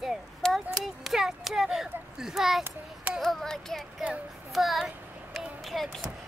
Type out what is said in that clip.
4, 5, 6, 4.